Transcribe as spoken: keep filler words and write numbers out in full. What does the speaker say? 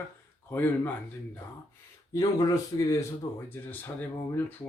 거의 얼마 안 됩니다. 이런 근로소득에 대해서도 이제는 사대보험을.